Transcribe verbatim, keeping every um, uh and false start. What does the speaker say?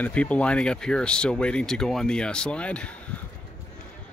And the people lining up here are still waiting to go on the uh, slide.